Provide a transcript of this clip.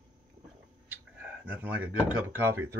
Nothing like a good cup of coffee at 3.